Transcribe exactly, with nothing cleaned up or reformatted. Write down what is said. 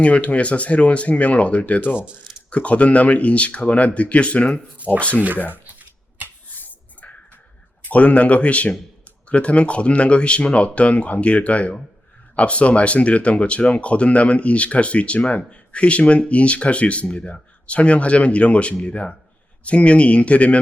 예수님을 통해서 새로운 생명을 얻을 때도 그 거듭남을 인식하거나 느낄 수는 없습니다. 거듭남과 회심. 그렇다면 거듭남과 회심은 어떤 관계일까요? 앞서 말씀드렸던 것처럼 거듭남은 인식할 수 있지만 회심은 인식할 수 있습니다. 설명하자면 이런 것입니다. 생명이 잉태되면